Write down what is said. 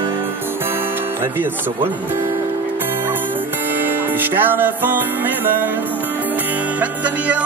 Weil wir es so wollen. Die Sterne vom Himmel könnten wir.